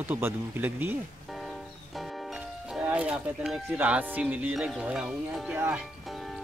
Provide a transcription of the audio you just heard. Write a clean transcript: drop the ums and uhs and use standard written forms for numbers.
तो बदबू की लग दी है। यार यहाँ पे तने एक सी राहत सी मिली है ना, धोया हूँ यहाँ क्या।